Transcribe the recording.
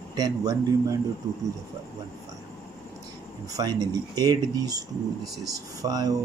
10, 1 remainder, 2 2 the 5, 1 5. And finally add these two. This is 5.